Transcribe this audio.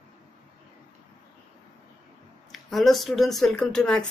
Hello students, welcome to Maths.